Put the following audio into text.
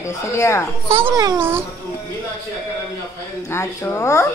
சரியா? சரி mummy. Nacho.